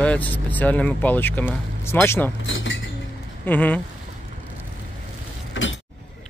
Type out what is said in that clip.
Спеціальними паличками. Смачно? Угу.